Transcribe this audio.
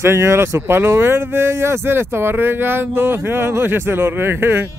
Señora, su palo verde ya se le estaba regando, ya no, ya se lo regué.